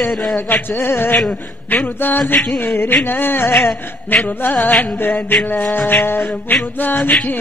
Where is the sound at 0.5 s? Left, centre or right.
Left.